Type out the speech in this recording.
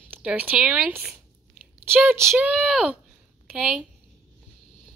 There's Terrence. Choo choo! Okay.